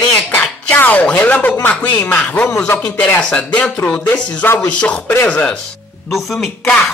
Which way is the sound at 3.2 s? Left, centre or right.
Left.